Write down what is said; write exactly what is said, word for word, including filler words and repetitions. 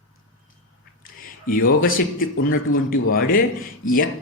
యోగశక్తి ఉన్నటువంటి వాడే.